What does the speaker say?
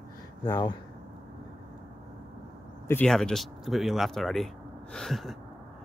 Now, if you haven't just completely left already.